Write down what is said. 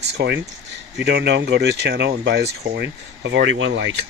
Xcoin. If you don't know him, go to his channel and buy his coin. I've already won like